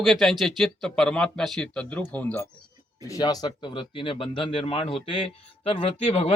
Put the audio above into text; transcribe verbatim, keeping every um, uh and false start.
त्यांचे चित्त परमात्म्याशी तद्रूप होऊन जाते. विषयासक्त वृत्तीने बंधन निर्माण होते, तर वृत्ती भगवंत.